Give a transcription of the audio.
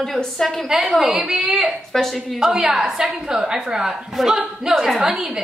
Do a second coat. And maybe, especially if you use. Oh yeah, second coat. I forgot. Like, look, no, it's uneven.